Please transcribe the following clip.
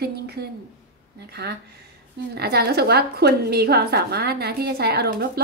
ขึ้นยิ่งขึ้น นะคะ อาจารย์รู้สึกว่าคุณมีความสามารถนะที่จะใช้อารมณ์ลบ